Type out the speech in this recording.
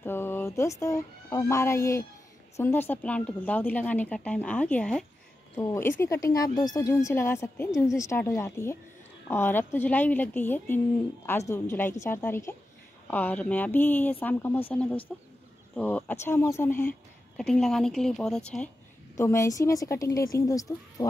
तो दोस्तों अब हमारा ये सुंदर सा प्लांट गुलदाउदी लगाने का टाइम आ गया है। तो इसकी कटिंग आप दोस्तों जून से लगा सकते हैं, जून से स्टार्ट हो जाती है। और अब तो जुलाई भी लग गई है, आज जुलाई की 4 तारीख है। और मैं अभी ये शाम का मौसम है दोस्तों, तो अच्छा मौसम है, कटिंग लगाने के लिए बहुत अच्छा है। तो मैं इसी में से कटिंग लेती हूँ दोस्तों। तो।